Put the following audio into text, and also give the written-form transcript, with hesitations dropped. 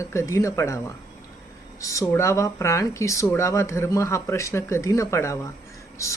कधी न पडावा. सोडावा प्राण की सोडावा धर्म हा प्रश्न कधी न पडावा.